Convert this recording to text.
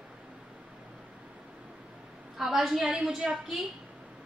आवाज नहीं आ रही मुझे आपकी।